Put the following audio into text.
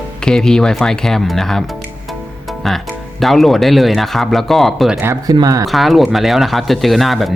KP Wi-Fi Cam นะครับ ดาวน์โหลดได้เลยนะครับ แล้วก็เปิดแอปขึ้นมาลูกค้าโหลดมาแล้วนะครับ จะเจอหน้าแบบ